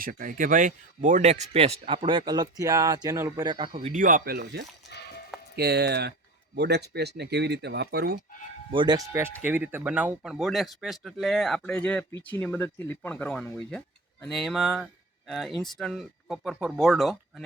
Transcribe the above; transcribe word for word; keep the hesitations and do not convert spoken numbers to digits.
શકાય કે ભાઈ બોર્ડેક્સ પેસ્ટ. આપણો એક અલગથી આ ચેનલ ઉપર એક આખો વિડીયો આપેલો છે કે બોર્ડેક્સ પેસ્ટને કેવી રીતે વાપરવું, બોર્ડેક્સ પેસ્ટ કેવી રીતે બનાવવું. પણ બોર્ડેક્સ પેસ્ટ એટલે આપણે જે પીછીની મદદથી લીપણ કરવાનું હોય છે અને એમાં instant copper four Bordeaux અને.